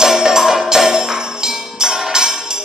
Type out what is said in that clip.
(no speech)